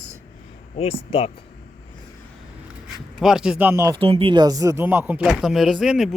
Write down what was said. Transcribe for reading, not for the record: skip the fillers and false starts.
Ось так. Вартість даного автомобіля з двома комплектами резини.